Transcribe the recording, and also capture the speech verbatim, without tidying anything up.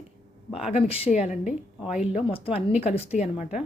బాగా మిక్స్ చేయాలండి. ఆయిల్లో మొత్తం అన్నీ కలుస్తాయి అన్నమాట.